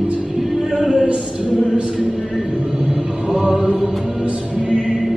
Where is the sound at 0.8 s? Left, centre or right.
Centre.